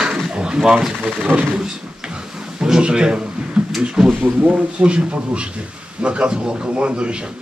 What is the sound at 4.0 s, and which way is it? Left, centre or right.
Speech, centre.